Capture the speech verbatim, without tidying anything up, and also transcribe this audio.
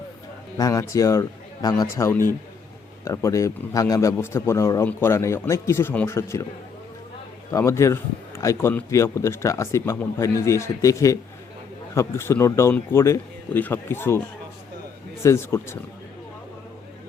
ভাঙা চেয়ার, ভাঙা ছাউনি, তারপরে ভাঙা ব্যবস্থাপনা, রং করা নেই, অনেক কিছু সমস্যা ছিল। তো আমাদের আইকন ক্রীড়া উপদেষ্টা আসিফ মাহমুদ ভাই নিজে এসে দেখে সব কিছু নোট ডাউন করে উনি সব কিছু চেঞ্জ করছেন।